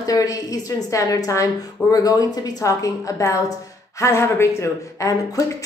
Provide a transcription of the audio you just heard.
30 Eastern Standard Time, where we're going to be talking about how to have a breakthrough and quick